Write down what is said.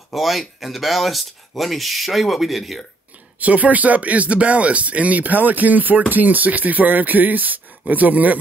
the light, and the ballast. Let me show you what we did here. So first up is the ballast in the Pelican 1465 case. Let's open that.